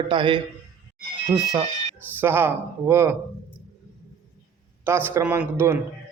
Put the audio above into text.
आहे 6 व तास क्रमांक 2.